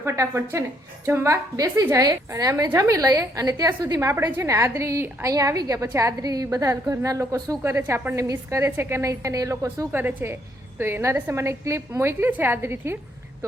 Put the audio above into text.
ફટાફટ છે ને જમવા બેસી જાય અને અમે જમી લઈએ. અને ત્યાં સુધીમાં આપણે છે ને આદરી અહીંયા આવી ગયા પછી આદરી બધા ઘરના લોકો શું કરે છે, આપણને મિસ કરે છે કે નહીં અને એ લોકો શું કરે છે, તો એ નરેશે મને એક ક્લિપ મોકલી છે આદરીથી. તો.